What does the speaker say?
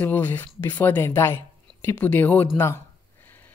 Before dem die. People dey old now.